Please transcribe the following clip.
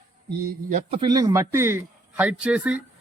ఈ earth filling మట్టి height చేసి.